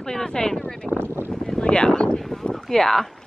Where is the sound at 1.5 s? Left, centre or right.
Left.